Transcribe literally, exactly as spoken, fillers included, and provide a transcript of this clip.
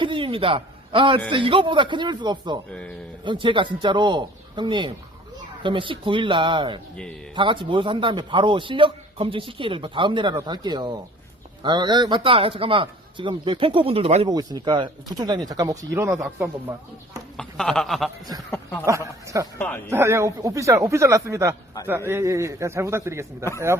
큰 힘입니다. 아, 진짜 네. 이거보다 큰 힘일 수가 없어. 예. 형, 제가 진짜로 형님 그러면 십구 일 날 예, 예. 다 같이 모여서 한 다음에 바로 실력 검증 씨케이를 뭐 다음 내라라도 할게요. 아, 예, 맞다. 야, 잠깐만. 지금 팬코분들도 많이 보고 있으니까 부총장님 잠깐만 혹시 일어나서 악수 한 번만. 자, 아, 예. 자, 예, 오피- 오피셜, 오피셜 났습니다. 자, 예, 예, 예. 잘 부탁드리겠습니다. 예,